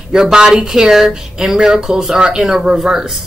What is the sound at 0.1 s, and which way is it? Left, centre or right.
Speech, centre.